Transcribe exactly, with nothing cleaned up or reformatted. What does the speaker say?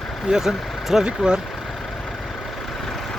Yakın trafik var.